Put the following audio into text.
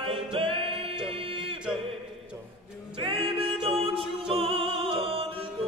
Baby, baby, don't you wanna go?